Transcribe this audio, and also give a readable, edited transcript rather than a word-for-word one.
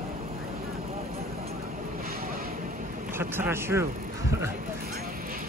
파트라슈.